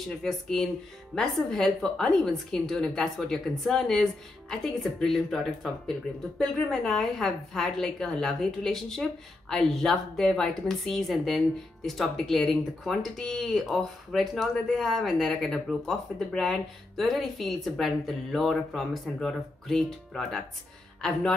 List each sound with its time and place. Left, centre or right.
0.2 s a woman's voice: centre